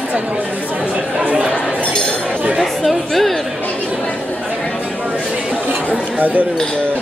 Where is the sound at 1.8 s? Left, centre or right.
Left.